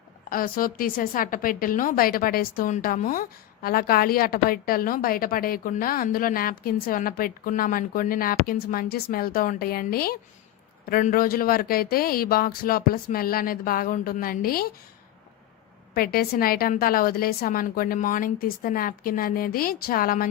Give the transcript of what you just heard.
Soap తీసేసి అట్టపెట్టెలను బయట పడేస్తూ ఉంటాము. అలా ఖాళీ అట్టపెట్టెలను బయట పడేయకుండా అందులో నాప్కిన్స్ ఏమన్నా పెట్టుకున్నాం అనుకోండి, నాప్కిన్స్ మంచి స్మెల్తో ఉంటాయండి. 2 రోజుల వరకు అయితే ఈ బాక్స్ లోపల స్మెల్ అనేది బాగా ఉంటుందండి. పెట్టేసి నైట్ అంతా అలా వదిలేసామనుకోండి, మార్నింగ్ తీస్తే నాప్కిన్ అనేది చాలా మంచి.